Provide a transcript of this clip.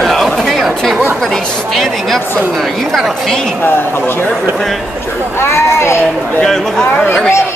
Okay, I'll tell you what, but he's standing up. You got a cane. Jared Griffin. All right. Okay, look at her. Are we ready?